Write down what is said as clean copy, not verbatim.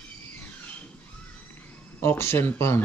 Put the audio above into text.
Oxen Farm.